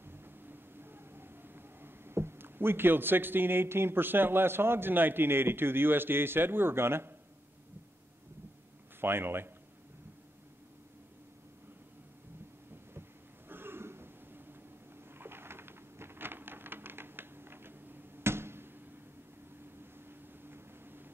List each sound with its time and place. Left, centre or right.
0.0 s vehicle: right
9.0 s a man's voice: right
13.5 s a sound: right
19.8 s vehicle: right